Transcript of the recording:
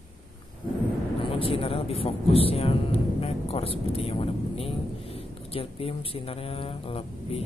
Namun sinarnya lebih fokus yang ekor seperti yang warna kuning. Untuk Jelpim sinarnya lebih